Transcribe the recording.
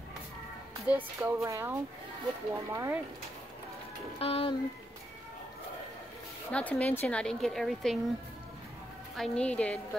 This go round with Walmart. Not to mention I didn't get everything I needed, but.